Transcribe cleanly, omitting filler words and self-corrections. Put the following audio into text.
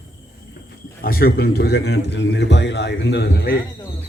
Asokan தொழிற்சங்கத்தில் நிர்வாகிகளாக இருந்தவர்களே,